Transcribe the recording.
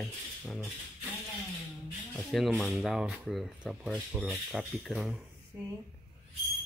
Bueno, haciendo mandado, está por ahí por la Capi, creo. Sí.